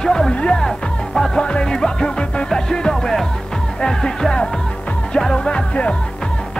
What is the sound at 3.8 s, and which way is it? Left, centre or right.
Speech, centre.